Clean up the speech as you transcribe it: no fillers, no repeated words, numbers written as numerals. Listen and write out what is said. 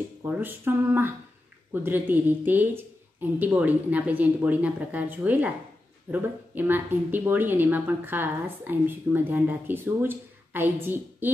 કોલોસ્ટ્રમમાં કુદરતી રીતે જ એન્ટીબોડી, અને આપણે જે એન્ટીબોડીના પ્રકાર જોયેલા, બરોબર, એમાં એન્ટીબોડી અને એમાં પણ ખાસ આ એમસીક્યુમાં ધ્યાન રાખીશું જ, આઈજીએ.